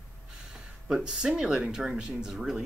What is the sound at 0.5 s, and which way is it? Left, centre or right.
Speech, centre.